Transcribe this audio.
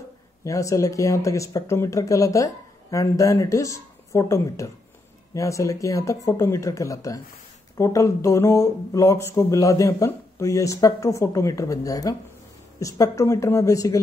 यहाँ से लेके यहाँ तक स्पेक्ट्रोमीटर कहलाता है, and then it is photometer, यहाँ से लेके यहाँ तक फोटोमीटर कहलाता है। टोटल दोनों ब्लॉक्स को मिला दें अपन तो ये स्पेक्ट्रोफोटोमीटर बन जाएगा। स्पेक्ट्रोमीटर में बेसिकली